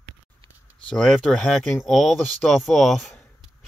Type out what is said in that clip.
So after hacking all the stuff off,